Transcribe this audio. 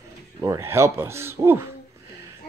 Lord help us. Woo.